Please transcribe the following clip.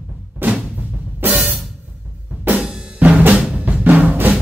(no speech)